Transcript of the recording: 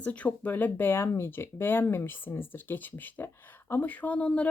Çok böyle beğenmemişsinizdir geçmişte. Ama şu an onlara